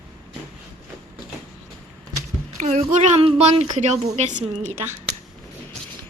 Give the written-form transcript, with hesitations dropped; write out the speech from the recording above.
얼굴을 한번 그려보겠습니다.